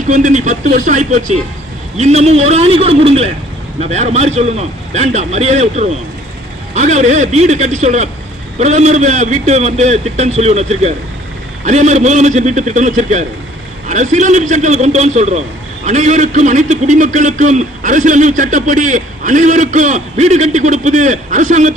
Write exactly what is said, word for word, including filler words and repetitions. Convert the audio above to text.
வந்து நீ பத்து வருஷம் ஆகி போச்சு, இன்னமும் ஒரு ஆணி கூட கொடுங்கல. நான் வேற மாதிரி சொல்லணும், வேண்டாம், மரியாதையை விட்டுருவோம். ஆக அவரு வீடு கட்டி சொல்றார். பிரதமர் வ- வீட்டு வந்து திட்டம் சொல்லி ஒண்ணு வச்சிருக்காரு. அதே மாதிரி முதலமைச்சர் வீட்டு திட்டம் வச்சிருக்காரு. அரசியலமைப்பு சட்டத்தில் கொண்டு வந்து சொல்றோம். அனைவருக்கும், அனைத்து குடிமக்களுக்கும் அரசியலமைப்பு சட்டப்படி அனைவருக்கும் வீடு கட்டி கொடுப்பது அரசாங்கத்தின்.